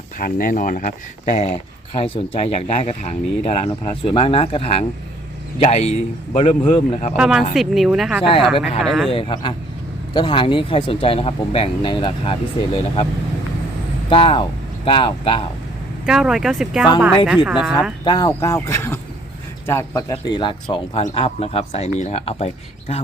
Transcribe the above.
พันแน่นอนนะครับ แต่ใครสนใจอยากได้กระถางนี้ดารานพรัตน์สวยมากนะ กระถางใหญ่เบ้อเริ่มเพิ่มนะครับ ประมาณ 10 นิ้วนะคะ ใช่เอาไป กระถางนะคะ ผ่าได้เลยครับอ่ะกระถางนี้ใครสนใจนะครับ ผมแบ่งในราคาพิเศษเลยนะครับ 999 999 ฟัง บาท ไม่ผิดนะครับ 999 จากปกติหลัก 2,000 up นะครับไซส์นี้นะครับ เอาไป